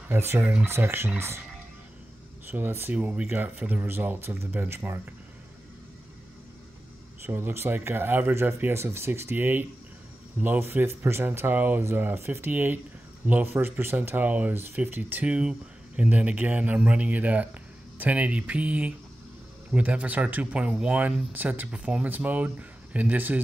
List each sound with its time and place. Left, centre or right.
0.1 s speech: right
2.4 s speech: right
2.9 s speech: right
7.2 s speech: right
21.6 s speech: centre